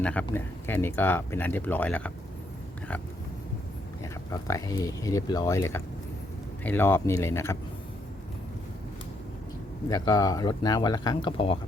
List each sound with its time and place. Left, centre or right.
0.0 s speech: centre
4.0 s speech: centre
9.9 s speech: centre